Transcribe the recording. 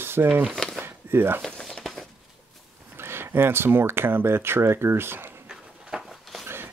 Same, yeah. And some more combat trackers.